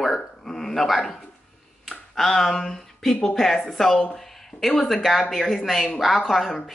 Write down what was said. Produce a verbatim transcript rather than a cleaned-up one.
Work? Mm, nobody. Um, people passed. So it was a guy there. His name, I'll call him.